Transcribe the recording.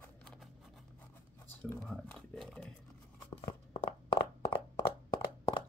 It's so hot today.